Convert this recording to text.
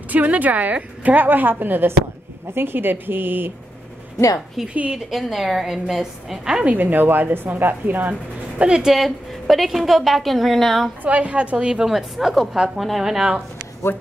Two in the dryer. Forgot what happened to this one. I think he did pee. No, he peed in there and missed. And I don't even know why this one got peed on, but it did. But it can go back in there now. So I had to leave him with Snugglepup when I went out with